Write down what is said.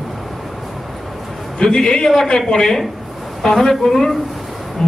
যদি এই এলাকায় পড়ে তাহলে গরুর।